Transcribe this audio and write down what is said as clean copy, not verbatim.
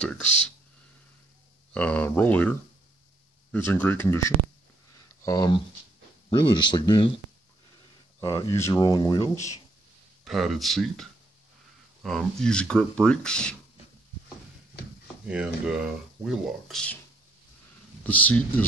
Rollator is in great condition. Really just like new. Easy rolling wheels, padded seat, easy grip brakes, and wheel locks. The seat is